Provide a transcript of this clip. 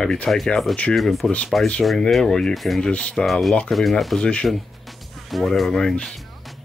Maybe take out the tube and put a spacer in there, or you can just lock it in that position, whatever means.